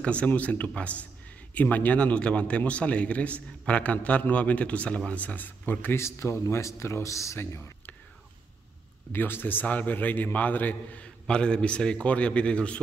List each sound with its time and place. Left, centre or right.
0.0 s speech: centre
5.9 s speech: left
7.3 s speech: left
9.1 s speech: left